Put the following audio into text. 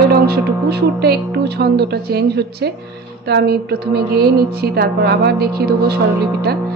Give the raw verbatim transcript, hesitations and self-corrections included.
অংশটুকু সুরটা একটু ছন্দটা চেঞ্জ হচ্ছে, তো আমি প্রথমে গেয়ে নিচ্ছি, তারপর আবার দেখিয়ে দেবো স্বরলিপিটা।